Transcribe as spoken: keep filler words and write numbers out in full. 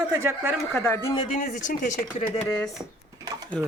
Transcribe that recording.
Anlatacaklarım bu kadar. Dinlediğiniz için teşekkür ederiz. Evet.